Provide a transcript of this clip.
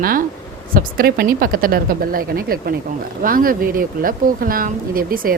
Subscribe பண்ணி பக்கத்தில் இருக்க பெல் ஐக்கனை கிளிக் பண்ணிக்கோங்க. வாங்க வீடியோக்குள்ளே போகலாம். இது எப்படி செய்ய